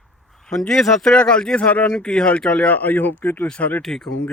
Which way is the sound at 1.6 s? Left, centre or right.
Left.